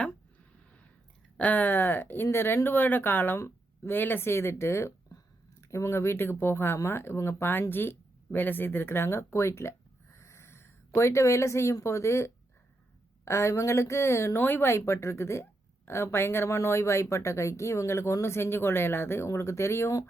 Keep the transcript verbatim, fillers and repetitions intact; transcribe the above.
இந்த ரெண்டு வருட காலம் வேலை செய்துட்டு இவங்க வீட்டுக்கு போகாமல் இவங்க பாஞ்சி வேலை செய்திருக்கிறாங்க குவைட்டில். குவைட்டில் வேலை செய்யும் போது இவங்களுக்கு நோய்வாய்ப்பட்டிருக்குது. பயங்கரமாக நோய்வாய்ப்பட்ட கைக்கு இவங்களுக்கு ஒன்றும் செஞ்சு கொள்ள இயலாது. உங்களுக்கு தெரியும்.